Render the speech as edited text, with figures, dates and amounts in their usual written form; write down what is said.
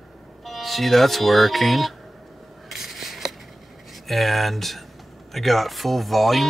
See, that's working. And I got full volume.